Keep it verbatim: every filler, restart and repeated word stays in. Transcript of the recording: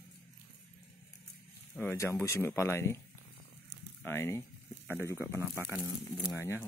Eh, jambu simuk pala ini. Nah, ini ada juga penampakan bunganya.